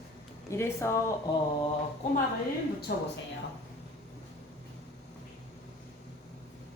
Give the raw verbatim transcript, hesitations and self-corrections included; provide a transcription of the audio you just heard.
이래서 어, 꼬막을 무쳐보세요.